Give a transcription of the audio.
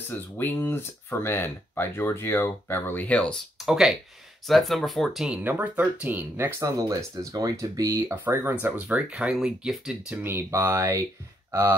This is Wings for Men by Giorgio Beverly Hills. Okay, so that's number 14. Number 13, next on the list, is going to be a fragrance that was very kindly gifted to me by